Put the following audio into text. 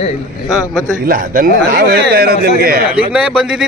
ಮತ್ತೆ ಇಲ್ಲ, ಅದನ್ನ ನಾವು ಹೇಳ್ತಾ ಇರೋದು ನಿಮ್ಗೆ. ಅದನ್ನೇ ಬಂದಿದ್ದೀನಿ.